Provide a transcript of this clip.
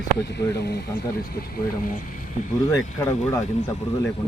తీసుకొచ్చి పోయడము, కంకర తీసుకొచ్చి పోయడము, ఈ బురద ఎక్కడ కూడా ఇంత బురద లేకుండా.